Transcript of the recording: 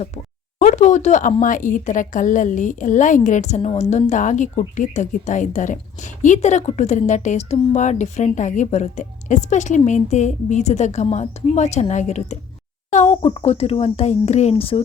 ಸೊಪ್ಪು. ನೋಡ್ಬೋದು, ಅಮ್ಮ ಈ ಥರ ಕಲ್ಲಲ್ಲಿ ಎಲ್ಲ ಇಂಗ್ರೀಡಿಯೆಂಟ್ಸನ್ನು ಒಂದೊಂದಾಗಿ ಕುಟ್ಟಿ ತೆಗಿತಾ ಇದ್ದಾರೆ. ಈ ಥರ ಕುಟ್ಟೋದ್ರಿಂದ ಟೇಸ್ಟ್ ತುಂಬ ಡಿಫ್ರೆಂಟಾಗಿ ಬರುತ್ತೆ. ಎಸ್ಪೆಷಲಿ ಮೆಂತೆ ಬೀಜದ ಘಮ ತುಂಬ ಚೆನ್ನಾಗಿರುತ್ತೆ. ನಾವು ಕುಟ್ಕೋತಿರುವಂಥ ಇಂಗ್ರೀಡಿಯೆಂಟ್ಸು.